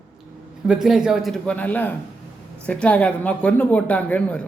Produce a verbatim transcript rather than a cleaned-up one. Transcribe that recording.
வெத்திலை சவைச்சிட்டு போனாலாம் set ஆகாதம்மா, கொன்று போட்டாங்கன்னு வரும்.